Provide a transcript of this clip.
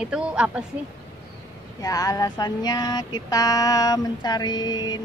Itu apa sih? Ya, alasannya kita mencari.